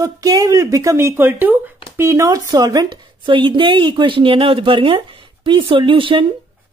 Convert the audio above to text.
So K will become equal to P naught solvent. So இதே equation என்ன ஆகுது பாருங்க. P solution.